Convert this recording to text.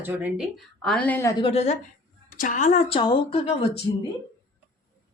చూడండి, ఆన్లైన్లో అది కూడా చాలా చౌకగా వచ్చింది.